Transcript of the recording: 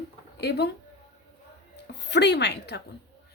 এবং free mind থাকুন।